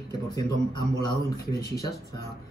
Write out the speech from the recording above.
Que por cierto han volado en Givenchy, o sea,